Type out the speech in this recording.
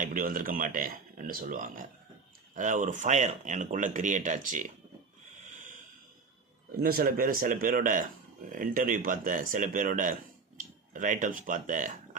இப்படி வந்திருக்க மாட்டேன் என்று சொல்லுவாங்க. அதாவது ஒரு ஃபயர் எனக்குள்ளே கிரியேட் ஆச்சு. இன்னும் சில பேர் சில பேரோட இன்டர்வியூ பார்த்தேன், சில பேரோட ரைட்டப்ஸ் பார்த்தேன்.